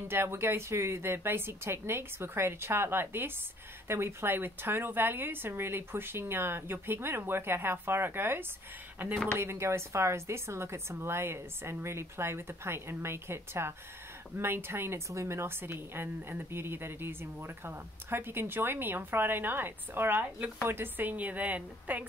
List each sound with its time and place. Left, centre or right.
0.1 s a woman's voice: right